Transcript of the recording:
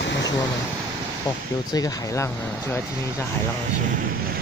怎么说呢？哦，有这个海浪呢，就来听一下海浪的声音。